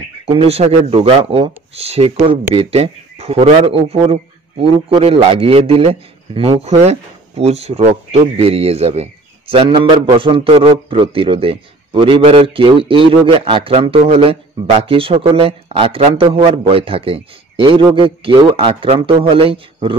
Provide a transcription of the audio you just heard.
কুমলি শাকের ডোগা ও শেকড় বেটে ফোড়ার উপর পুর করে লাগিয়ে দিলে মুখ হয়ে পুঁজ রক্ত বেরিয়ে যাবে। 4 নম্বর, বসন্ত রোগ প্রতিরোধে। পরিবারের কেউ এই রোগে আক্রান্ত হলে বাকি সকলে আক্রান্ত হওয়ার ভয় থাকে। এই রোগে কেউ আক্রান্ত হলেই